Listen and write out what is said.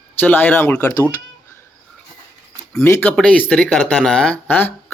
चल, आई रांगोळी काढतो, उठ. मी कपडे इस्त्री करताना हा.